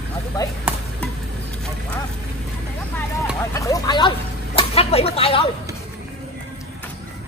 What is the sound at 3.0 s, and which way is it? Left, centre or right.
Speech, centre.